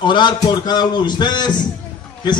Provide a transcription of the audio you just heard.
Orar por cada uno de ustedes. Que